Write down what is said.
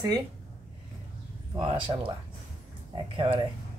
মাশাআল্লাহ, একেবারে।